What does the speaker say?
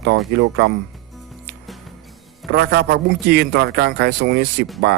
ต่อกิโลกรัม ราคาผักบุ้งจีนตลาดกลางขายส่งนี้ 10 บาท